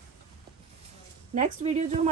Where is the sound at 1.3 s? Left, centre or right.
Centre.